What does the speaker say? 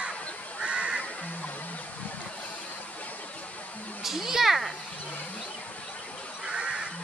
Dia.